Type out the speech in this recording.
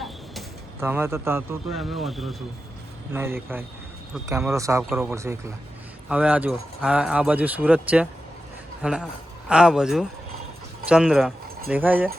તમે તો તું એમ વાંચરો છું, નહીં દેખાય તો કેમેરો સાફ કરવો પડશે એકલા. હવે આ જુઓ, આ બાજુ સૂરજ છે અને આ બાજુ ચંદ્ર દેખાય છે.